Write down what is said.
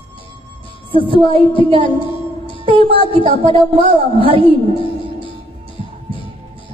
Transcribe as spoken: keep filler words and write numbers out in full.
Sesuai dengan tema kita pada malam hari ini.